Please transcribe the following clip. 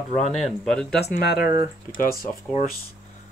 Run in, but it doesn't matter because of course.